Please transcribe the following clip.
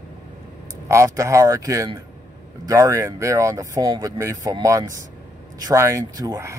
After Hurricane Dorian, they're on the phone with me for months trying to